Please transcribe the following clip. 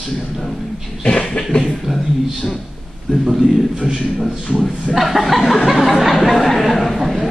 Che andavano in chiesa, perché la divisa, devo dire, faceva il suo effetto.